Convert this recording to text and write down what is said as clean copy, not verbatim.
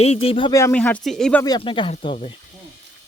এই যেইভাবে আমি হাঁটছি এইভাবেই আপনাকে হাঁটতে হবে।